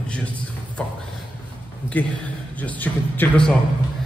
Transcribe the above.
Just fuck. Okay, just check this out.